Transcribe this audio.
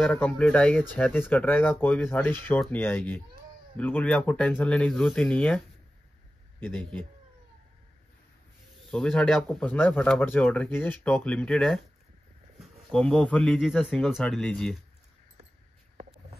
वगैरह कंप्लीट आएगी, 36 कट रहेगा, कोई भी साड़ी शॉर्ट नहीं आएगी, बिल्कुल भी आपको टेंशन लेने की जरूरत ही नहीं है। ये देखिए, तो भी साड़ी आपको पसंद आए फटाफट से ऑर्डर कीजिए, स्टॉक लिमिटेड है। कॉम्बो ऑफर लीजिए चाहे सिंगल साड़ी लीजिए।